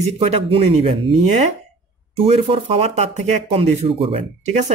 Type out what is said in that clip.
Digit কয়টা গুনে নিবেন, নিয়ে 2 এর পর পাওয়ার তার থেকে এক কম দিয়ে শুরু করবেন, ঠিক আছে?